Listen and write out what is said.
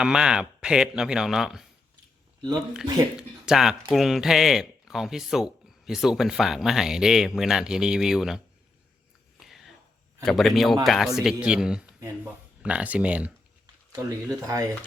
ม่าเผ็ดเนาะพี่น้องเนาะ รสเผ็ด จากกรุงเทพของพี่สุ พี่สุเพิ่นฝากมาให้เด้ มื้อนั้นที่รีวิวเนาะ ก็บ่ได้มีโอกาสสิได้กิน แม่นบ่? น่าสิแม่น เกาหลีหรือไทย?